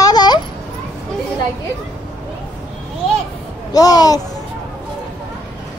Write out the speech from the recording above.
आ रहा है? Did you like it? Yes.